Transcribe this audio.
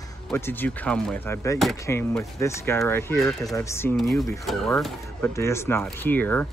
What did you come with? I bet you came with this guy right here because I've seen you before, but just not here.